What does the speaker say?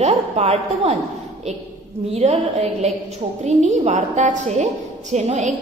Part 1. એક mirror એટલે એક છોકરીની વાર્તા છે, જેનો એક